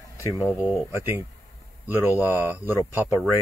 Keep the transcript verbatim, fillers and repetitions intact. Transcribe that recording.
T-Mobile, I think little, uh, little Papa Ray.